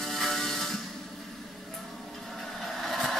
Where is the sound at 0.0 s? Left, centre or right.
Centre.